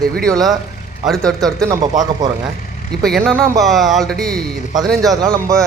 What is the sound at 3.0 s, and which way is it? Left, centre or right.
Speech, centre.